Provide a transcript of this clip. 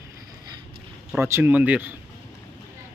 प्राचीन मंदिर.